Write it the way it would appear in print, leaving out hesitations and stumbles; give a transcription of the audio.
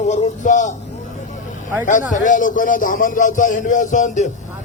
वरुडचा, या सगळ्या लोकांना, धामणगावचा हेंडवे असन.